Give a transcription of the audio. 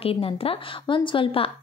ಹಾಕಿದ ನಂತರ ಒಂದು ಸ್ವಲ್ಪ.